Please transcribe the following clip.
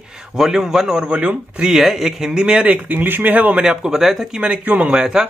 Volume 1 और volume 3 है, एक हिंदी में है और एक इंग्लिश में है। वो मैंने आपको बताया था कि मैंने क्यों मंगवाया था।